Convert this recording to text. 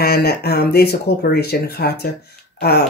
En deze corporation gaat